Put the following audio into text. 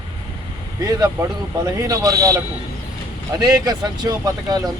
పేద బడుగు బలహీన వర్గాలకు అనేక సంక్షేమ పథకాలు.